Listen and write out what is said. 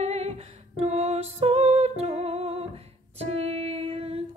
Do, sol, do, ti.